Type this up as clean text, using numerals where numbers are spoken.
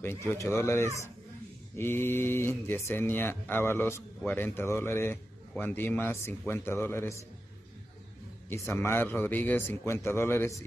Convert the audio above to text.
28 dólares. Y Yesenia Ábalos, 40 dólares. Juan Dimas, 50 dólares. Isamar Rodríguez, 50 dólares.